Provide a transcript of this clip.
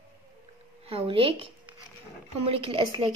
هاوليك الاسلاك.